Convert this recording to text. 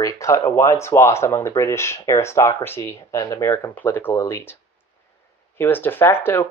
Cut a wide swath among the British aristocracy and American political elite. He was de facto